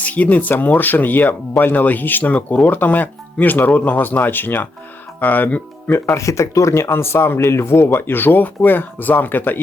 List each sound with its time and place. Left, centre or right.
0.0 s speech: left
5.9 s speech: left